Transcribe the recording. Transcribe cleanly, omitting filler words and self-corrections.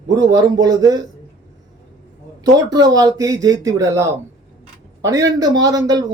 குரு வரும் பொழுது தோற்ற வாழ்க்கையை ஜெயித்து விடலாம். 12 மாதங்கள்.